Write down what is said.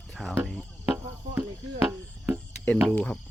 เช้านี้ เอ็นดูครับ